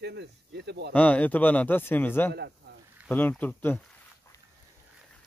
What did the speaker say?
Semiz, eti bor. Ha, eti baland, ha, semiz, ha. Bilinib turibdi.